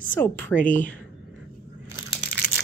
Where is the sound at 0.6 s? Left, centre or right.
Left.